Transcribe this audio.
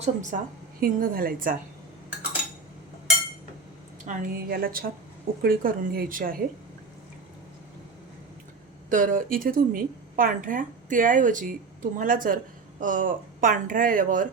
चमचा हिंग घालायचा आहे आणि याला छान उकळी करून घ्यायची आहे. तर इथे तुम्ही पांढऱ्या तिळाऐवजी तुम्हाला जर पांढऱ्यावर.